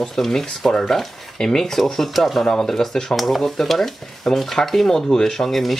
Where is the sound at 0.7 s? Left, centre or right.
Centre.